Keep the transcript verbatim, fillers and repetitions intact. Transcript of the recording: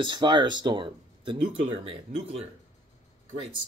Firestorm, the nuclear man, nuclear. Great.